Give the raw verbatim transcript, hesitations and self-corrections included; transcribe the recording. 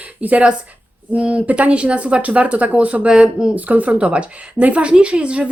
I teraz mm, pytanie się nasuwa, czy warto taką osobę mm, skonfrontować. Najważniejsze jest, że